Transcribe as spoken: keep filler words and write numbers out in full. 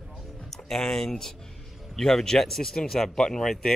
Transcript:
And you have a jet system, so that button right there.